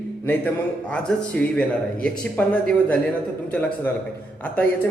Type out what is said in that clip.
नाही तर मग आजच शेळी वेणार आहे. 150 दिवस झाले ना तर तुमच्या लक्षात आलं पाहिजे. आता याच्या.